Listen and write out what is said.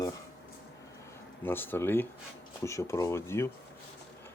На столі куча проводів.